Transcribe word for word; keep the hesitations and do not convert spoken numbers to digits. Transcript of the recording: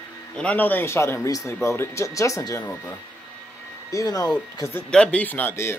And I know they ain't shot at him recently, bro, but it, just, just in general, bro. Even though, because th- that beef not dead.